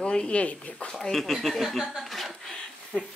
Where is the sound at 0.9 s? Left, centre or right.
Centre.